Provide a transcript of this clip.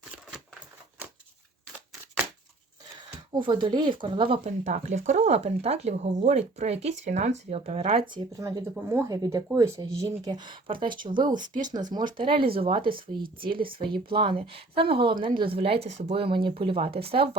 У водоліїв королева Пентаклів. Королева Пентаклів говорить про якісь фінансові операції, про нові допомоги від якоїсь жінки, про те, що ви успішно зможете реалізувати свої цілі, свої плани. Саме головне, не дозволяйте собою маніпулювати. Все в